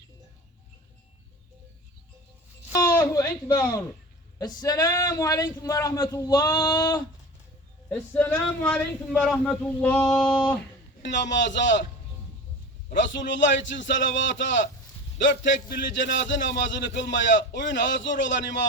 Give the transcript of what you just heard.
Allahu Ekber. Esselamu Aleyküm ve Rahmetullah. Esselamu Aleyküm ve Rahmetullah. Namaza, Resulullah için salavata, dört tekbirli cenaze namazını kılmaya uyun hazır olan imam.